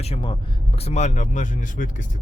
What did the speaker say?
Бачимо максимальне обмеження швидкості.